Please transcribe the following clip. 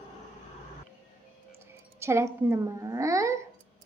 చలేస్తుందమ్మా.